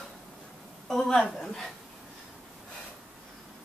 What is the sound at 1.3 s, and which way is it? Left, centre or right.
Speech, centre.